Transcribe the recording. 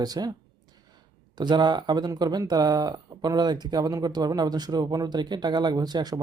রয়েছে। তো যারা আবেদন করবেন তারা 15 তারিখ থেকে আবেদন করতে পারবেন। আবেদন শুরু হবে 15 তারিখে। টাকা লাগবে হচ্ছে 100।